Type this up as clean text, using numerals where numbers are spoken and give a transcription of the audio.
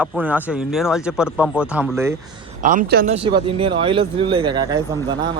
आपण अशा इंडियन ऑइलच्या परत पंपावर थांबलोय. आमच्या नशिबात इंडियन ऑइलच लिहिलंय का काय, काय समजा ना.